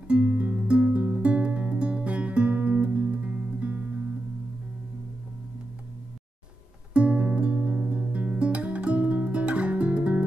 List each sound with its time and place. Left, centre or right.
0.1 s music: centre
6.9 s music: centre